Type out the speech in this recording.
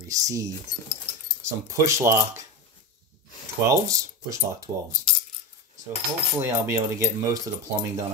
Received some Pushlock 12s. Pushlock 12s. So hopefully I'll be able to get most of the plumbing done.